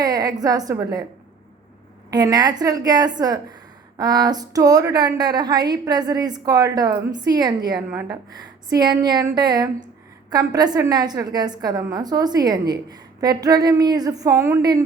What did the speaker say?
Exhaustible. A natural gas stored under high pressure is called CNG అనమాట. CNG అంటే compressed natural gas కదమ్మా. So CNG. Petroleum is found in